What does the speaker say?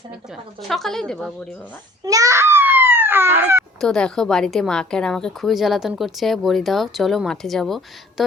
সকালেই দেবো বড়ি বাবা। তো দেখো বাড়িতে মাকে আর আমাকে খুবই জ্বালাতন করছে, বড়ি দাও চলো মাঠে যাব। তো।